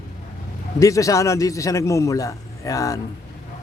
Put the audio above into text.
Dito siya nagmumula. Yan.